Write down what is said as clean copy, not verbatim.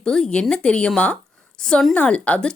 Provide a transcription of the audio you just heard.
என்ன தெரியுமா? சொன்னால் அதிர்ச்சி.